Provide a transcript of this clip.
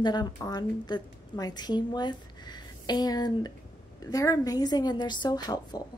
That I'm on my team with, and they're amazing and they're so helpful.